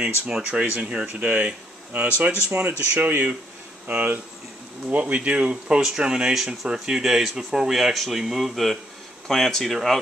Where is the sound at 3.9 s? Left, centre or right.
Right; by 10.0 s centre.